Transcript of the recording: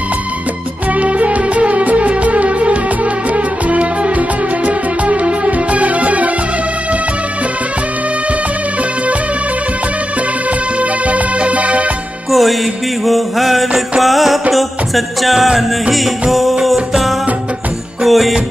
कोई भी हो हर ख्वाब तो सच्चा नहीं होता, कोई।